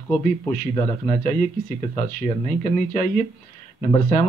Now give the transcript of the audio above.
को भी पोशीदा रखना चाहिए, किसी के साथ शेयर नहीं करनी चाहिए। नंबर 7।